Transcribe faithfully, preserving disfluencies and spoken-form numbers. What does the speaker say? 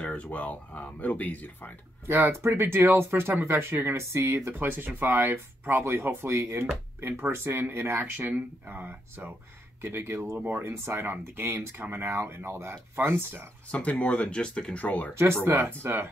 There as well. Um, it'll be easy to find. Yeah, it's a pretty big deal. First time we've actually are gonna see the PlayStation five, probably, hopefully, in, in person, in action. Uh, so get to get a little more insight on the games coming out and all that fun stuff. Something more than just the controller. Just the, the